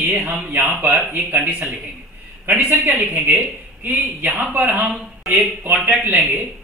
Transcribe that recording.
ये हम यहाँ पर एक कंडीशन लिखेंगे। कंडीशन क्या लिखेंगे कि यहाँ पर हम एक कॉन्टैक्ट लेंगे।